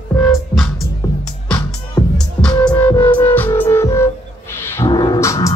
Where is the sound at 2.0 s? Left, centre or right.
Centre.